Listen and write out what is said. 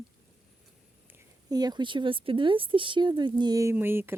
І я хочу вас підвести ще до однієї моєї.